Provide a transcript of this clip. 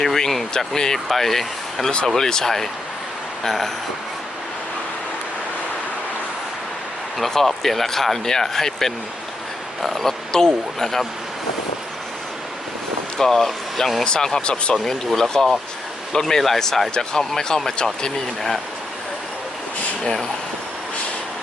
ที่วิ่งจากนี่ไป อนุสาวรีย์ชัย แล้วก็เปลี่ยนอาคารเนี้ยให้เป็น รถตู้นะครับ ก็ยังสร้างความสับสนกันอยู่ แล้วก็ รถเมล์หลายสายจะเข้าไม่เข้ามาจอดที่นี่นะฮะ เนี่ย